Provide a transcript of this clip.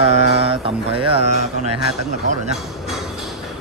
Tầm phải con này 2 tấn là có rồi nha.